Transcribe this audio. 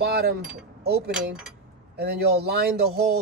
Bottom opening, and then you'll align the holes.